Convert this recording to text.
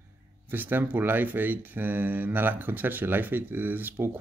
Występu Live Aid, na koncercie Live Aid zespołu.